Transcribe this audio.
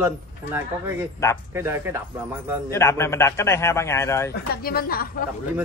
Linh. Hôm nay có cái đập, cái đập là mang tên. Cái đập này mình đặt cách đây 2-3 ngày rồi. Đập Duy Minh hả? Đập Duy Minh.